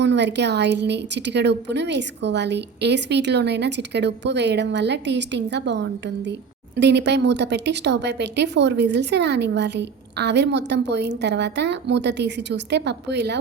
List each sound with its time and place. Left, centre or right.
0.0 s speech: right